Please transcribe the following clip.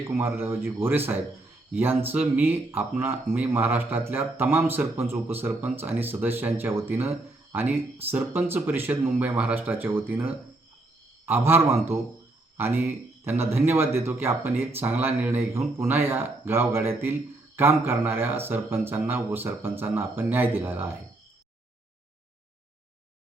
कुमाररावजी गोरे साहेब यांचं मी महाराष्ट्रातल्या तमाम सरपंच, उपसरपंच आणि सदस्यांच्या वतीनं आणि सरपंच परिषद मुंबई महाराष्ट्राच्या वतीनं आभार मानतो आणि त्यांना धन्यवाद देतो की आपण एक चांगला निर्णय घेऊन पुन्हा या गावगाड्यातील काम करणाऱ्या सरपंचांना, उपसरपंचांना आपण न्याय दिलेला आहे.